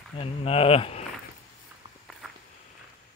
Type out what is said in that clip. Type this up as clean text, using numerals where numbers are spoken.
And